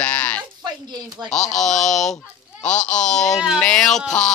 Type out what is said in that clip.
That. I like fighting games like that. Uh-oh. Uh-oh. Nail polish.